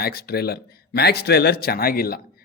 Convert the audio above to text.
Max trailer ಚೆನ್ನಾಗಿಲ್ಲ.